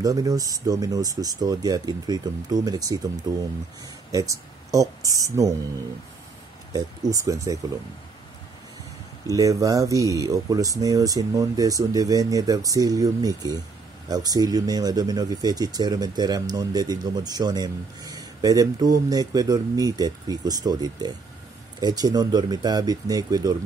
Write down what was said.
Dominus. Dominus custodiat introitum tuum et exitum tuum ex hoc nunc et usque in saeculum. Levavi oculos meos in montes, unde veniet auxilium mihi. Auxilium meum a Domino qui fecit caelum et terram. Non det incommodionem pedem tuum neque dormitet qui custodit te. Ecce non dormitabit neque